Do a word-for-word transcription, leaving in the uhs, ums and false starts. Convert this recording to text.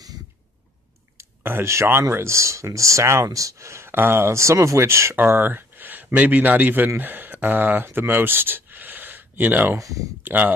uh, genres and sounds, uh, some of which are maybe not even uh, the most, you know, uh,